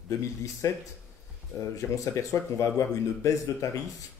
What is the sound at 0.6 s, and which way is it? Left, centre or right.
Speech, left.